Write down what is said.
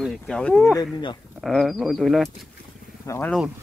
Kéo cái túi lên đi nhở. Lôi túi lên. Nó luôn.